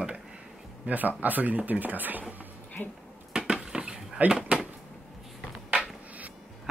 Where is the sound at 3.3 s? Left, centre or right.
Centre.